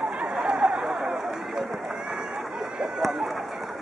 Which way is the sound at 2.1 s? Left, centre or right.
Right.